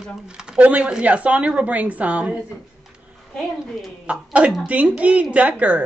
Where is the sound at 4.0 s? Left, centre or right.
Centre.